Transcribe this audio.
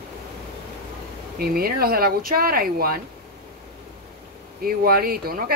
Y miren los de la cuchara, igual. Igualito, no.